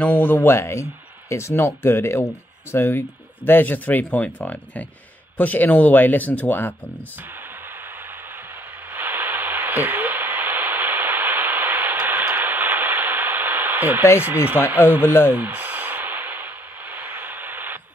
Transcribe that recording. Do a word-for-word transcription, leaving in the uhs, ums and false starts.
All the way, it's not good. It'll so there's your three point five, okay? Push it in all the way, listen to what happens. It, it basically is like overloads.